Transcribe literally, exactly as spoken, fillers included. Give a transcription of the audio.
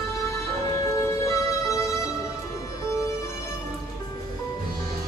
(no speech)